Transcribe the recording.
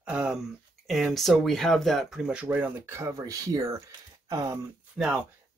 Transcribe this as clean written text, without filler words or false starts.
And so we have that pretty much right on the cover here. Now,